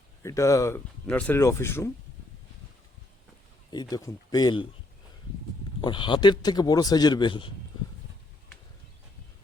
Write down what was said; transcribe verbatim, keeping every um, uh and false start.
এটা নার্সারির office room. এই দেখুন বেল, আমার হাতের থেকে বড় সাইজের বেল।